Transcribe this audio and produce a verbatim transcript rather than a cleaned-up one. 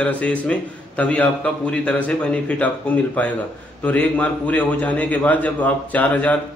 तरह से इसमें, तभी आपका पूरी तरह से बेनिफिट आपको मिल पाएगा। तो रेगमार पूरे हो जाने के बाद जब आप चार हज़ार।